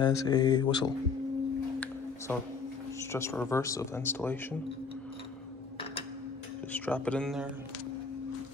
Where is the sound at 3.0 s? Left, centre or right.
Centre.